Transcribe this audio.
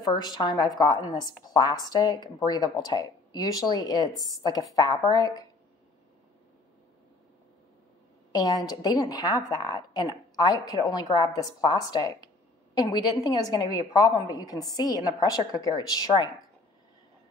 First time I've gotten this plastic breathable tape. Usually it's like a fabric, and they didn't have that. And I could only grab this plastic, and we didn't think it was going to be a problem, but you can see in the pressure cooker, it shrank.